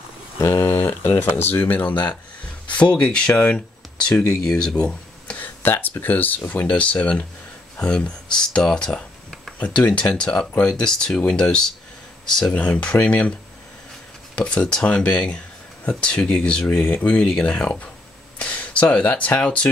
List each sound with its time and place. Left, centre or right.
0.5 s a sound: left
0.7 s speech: left; by 5.4 s centre
5.4 s speech: left
6.7 s speech: left
9.6 s speech: left; by 12.5 s centre
12.5 s speech: left
14.3 s speech: left
17.2 s speech: centre
18.4 s speech: left